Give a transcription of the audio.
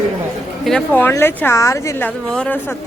പിന്നെ ഫോണിൽ ചാർജ് ഇല്ല, അത് വേറൊരു സത്യം.